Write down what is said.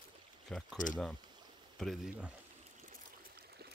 Kako je dan predivan.